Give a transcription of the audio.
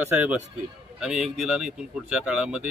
साहेब असतील, आम्ही एक दिलाने इथून पुढच्या काळामध्ये.